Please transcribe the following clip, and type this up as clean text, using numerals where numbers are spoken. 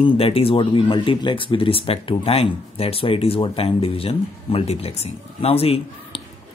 That is what we multiplex with respect to time. That's why it is what time division multiplexing. Now see,